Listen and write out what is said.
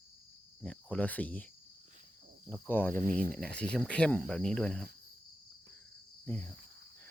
เนี่ยคนละสี แล้วก็จะมีเนี่ยสีเข้มๆแบบนี้ด้วยนะครับ นี่ครับ